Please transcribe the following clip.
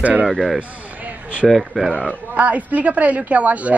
Check that out, guys. Check that out. Ah, explica pra ele o que é o axé.